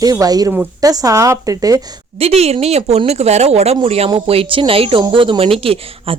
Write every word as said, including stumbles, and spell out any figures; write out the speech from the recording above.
வயிறு முட்டை சாப்பிட்டுட்டு திடீர்னு என் பொண்ணுக்கு வேற உடம்பு முடியாமல் போயிடுச்சு நைட் ஒம்பது மணிக்கு.